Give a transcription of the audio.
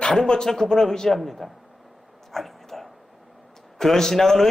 다른 것처럼 그분을 의지합니다. 아닙니다. 그런 신앙은